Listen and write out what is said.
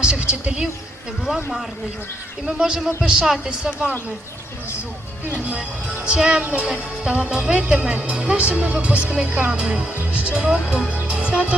Наших вчителів не була марною, і ми можемо пишатися вами, розумними, чемними, талановитими нашими випускниками. Щороку свято.